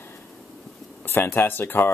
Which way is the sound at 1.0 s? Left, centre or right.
Left.